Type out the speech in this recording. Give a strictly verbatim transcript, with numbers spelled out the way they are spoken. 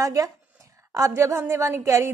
आ गया। अब जब हमने वन कैरी।